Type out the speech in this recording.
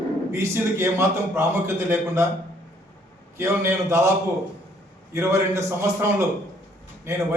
బీసీలకు ఏమాత్రం ప్రాముఖ్యత లేకుండా కేవలం నేను దాదాపు 22 సంవత్సరంలో నేను.